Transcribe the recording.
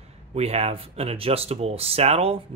We have an adjustable saddle.